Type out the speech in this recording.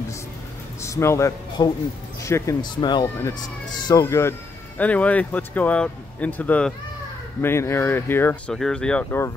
Just smell that potent chicken smell, and it's so good. Anyway, let's go out into the main area here. So here's the outdoor